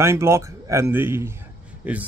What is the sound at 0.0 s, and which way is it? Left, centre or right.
Speech, centre.